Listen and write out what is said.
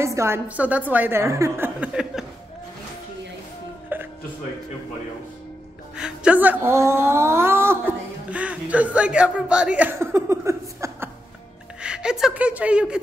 Is gone, so that's why there. I see, I see. Just like everybody else. Just like, oh, just like everybody else. It's okay, Jay. You can.